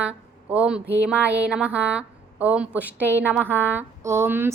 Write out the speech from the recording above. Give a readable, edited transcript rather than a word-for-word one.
ఓం భీమాయై నమః. ఓం పుష్టై నమః. ఓం.